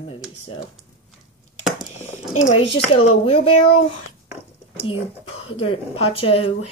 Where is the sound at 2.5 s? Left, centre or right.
Left.